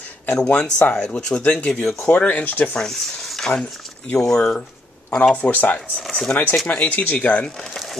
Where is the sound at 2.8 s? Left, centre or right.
Centre.